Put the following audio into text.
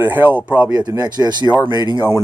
To hell probably at the next SCR meeting. I want